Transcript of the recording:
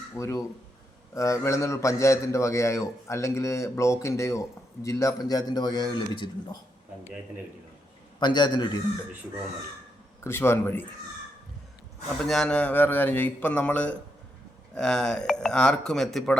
ഒരു വെളിനല്ലൂർ പഞ്ചായത്തിന്റെ വകയായോ അല്ലെങ്കിൽ ബ്ലോക്കിന്റെയോ ജില്ലാ പഞ്ചായത്തിന്റെ വകയായോ ലഭിച്ചിട്ടുണ്ടോ? പഞ്ചായത്തിന്റെ കിട്ടിയിട്ടുണ്ട്. പഞ്ചായത്തിന്റെ കിട്ടിയിട്ടുണ്ട്. കൃഷിഭവൻ വഴി. കൃഷിഭവൻ വഴി. അപ്പം ഞാൻ വേറൊരു കാര്യം ചോദിക്കാം. ഇപ്പം നമ്മൾ ആർക്കും എത്തിപ്പെടാൻ.